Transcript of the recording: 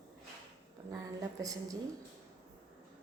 இப்போ நான் நல்லா பிசைஞ்சி.